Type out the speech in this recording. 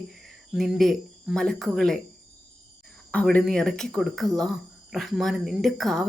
നിന്റെ മലക്കുകളെ അവിടെ നീ ഇറക്കി കൊടുക്കല്ലോ റഹ്മാൻ. നിന്റെ കാവൽ.